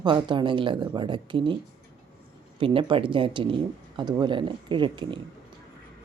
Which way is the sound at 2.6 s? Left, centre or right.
Right.